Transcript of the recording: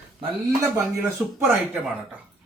നല്ല ഭംഗിയുള്ള super item ആണ് കേട്ടോ.